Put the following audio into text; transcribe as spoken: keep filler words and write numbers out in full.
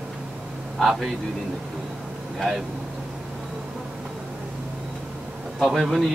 आफै दुई दिनदेखि गायब हुनुहुन्छ। तपाईँ पनि।